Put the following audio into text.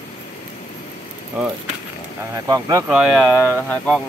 Rồi. Ăn hai con trước rồi, hai con.